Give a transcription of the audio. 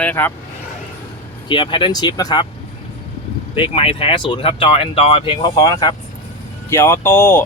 นะครับ เกียร์ paddle shift นะครับ เลขไมล์แท้ศูนย์ครับ จอ Android เพลงเพราะๆนะครับ เกียร์ออโต้